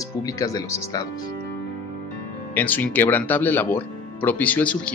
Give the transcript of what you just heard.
Públicas de los Estados. En su inquebrantable labor, propició el surgimiento